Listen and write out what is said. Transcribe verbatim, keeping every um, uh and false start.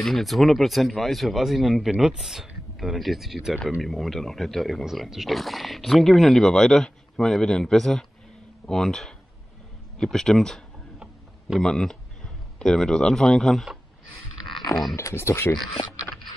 Wenn ich nicht zu hundert Prozent weiß, für was ich ihn dann benutze, dann rentiert sich die Zeit bei mir momentan auch nicht, da irgendwas reinzustecken. Deswegen gebe ich ihn dann lieber weiter. Ich meine, er wird ja nicht besser und gibt bestimmt jemanden, der damit was anfangen kann. Und ist doch schön.